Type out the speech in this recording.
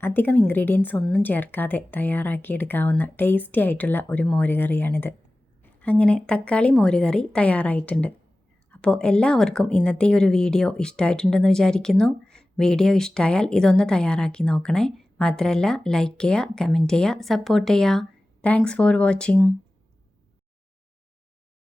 അധികം ഇൻഗ്രീഡിയൻസ് ഒന്നും ചേർക്കാതെ തയ്യാറാക്കിയെടുക്കാവുന്ന ടേസ്റ്റി ആയിട്ടുള്ള ഒരു മോരുകറിയാണിത്. അങ്ങനെ തക്കാളി മോരുകറി തയ്യാറായിട്ടുണ്ട്. അപ്പോൾ എല്ലാവർക്കും ഇന്നത്തെ ഈ ഒരു വീഡിയോ ഇഷ്ടമായിട്ടുണ്ടെന്ന് വിചാരിക്കുന്നു. വീഡിയോ ഇഷ്ടമായാൽ ഇതൊന്ന് തയ്യാറാക്കി നോക്കണേ. മാത്രമല്ല ലൈക്ക് ചെയ്യുക, കമൻറ്റ് ചെയ്യുക, സപ്പോർട്ട് ചെയ്യുക. Thanks for watching.